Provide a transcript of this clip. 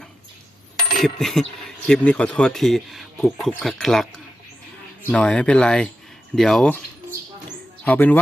คลิปนี้ขอโทษทีคลุกคลุกคลักคลัก หน่อยไม่เป็นไร เดี๋ยว เอาเป็นว่า